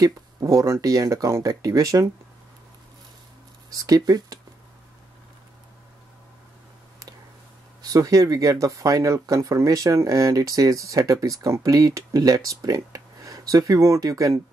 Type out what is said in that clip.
Skip warranty and account activation. Skip it. So here we get the final confirmation and it says setup is complete, let's print. So if you want, you can